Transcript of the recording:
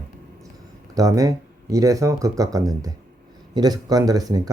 그 다음에 1에서 극각 갖는데 1에서 극 갖는다 했으니까.